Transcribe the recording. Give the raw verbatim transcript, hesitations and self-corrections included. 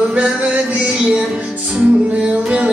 Remedy, and soon they'll really.